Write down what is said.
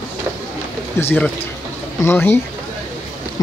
جزيرة ماهي.